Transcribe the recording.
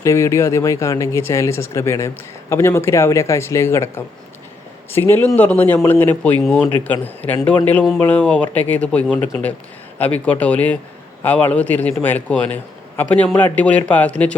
പിന്നെ വീഡിയോ ആദ്യമായി കാണണമെങ്കിൽ ചാനൽ സബ്സ്ക്രൈബ് ചെയ്യണേ. അപ്പോൾ നമുക്ക് രാവിലെ കാഴ്ചയിലേക്ക് കിടക്കാം. സിഗ്നലും തുറന്ന് നമ്മളിങ്ങനെ പോയിക്കൊണ്ടിരിക്കുകയാണ്. രണ്ട് വണ്ടികൾ മുമ്പ് ഓവർടേക്ക് ചെയ്ത് പോയിക്കൊണ്ടിരിക്കുന്നുണ്ട്. ആ വിക്കോട്ടെ ഓല് ആ വളവ് തിരിഞ്ഞിട്ട് മേലേക്ക് പോകാൻ. അപ്പോൾ നമ്മൾ അടിപൊളി ഒരു പാലത്തിന്റെ.